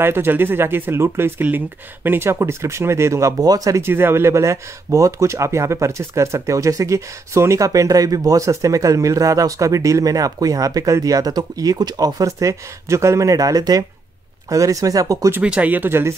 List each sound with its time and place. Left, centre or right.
0.0 s speech: right
3.3 s speech: right
3.8 s speech: right
15.4 s speech: centre; by 16.2 s right